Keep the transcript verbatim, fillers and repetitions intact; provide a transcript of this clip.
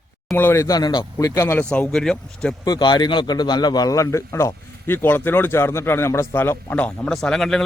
നമ്മളവർ ഇതാണ് കേട്ടോ, കുളിക്കാൻ നല്ല സൗകര്യം, സ്റ്റെപ്പ് കാര്യങ്ങളൊക്കെ ഉണ്ട്, നല്ല വെള്ളമുണ്ട് കേട്ടോ. ഈ കുളത്തിനോട് ചേർന്നിട്ടാണ് നമ്മുടെ സ്ഥലം കേട്ടോ. നമ്മുടെ സ്ഥലം കണ്ടില്ലെങ്കിൽ.